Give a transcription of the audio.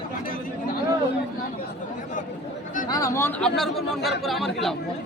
না না, মন আপনার উপর মন খারাপ করে আমার কি লাভ?